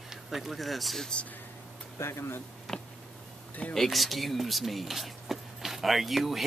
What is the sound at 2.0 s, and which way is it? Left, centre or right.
Speech, left.